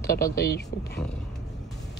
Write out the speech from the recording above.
たら大丈夫。